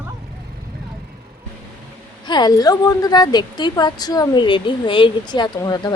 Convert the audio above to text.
Hello বন্ধুরা, দেখতেই পাচ্ছ আমি রেডি হয়ে গেছি। আর তোমার দাদা।